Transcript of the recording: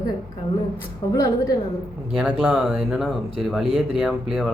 கண்ணு அவ்வளோ அழுதுட்டேன் நான். எனக்கெலாம் என்னென்னா, சரி வழியே தெரியாமல் பிள்ளைய.